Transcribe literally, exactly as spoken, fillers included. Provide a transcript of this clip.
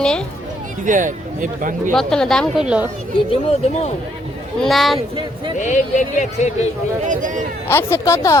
বর্তমানে দাম কইলো না। এক সেট কত?